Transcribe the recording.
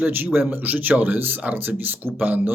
Śledziłem życiorys arcybiskupa.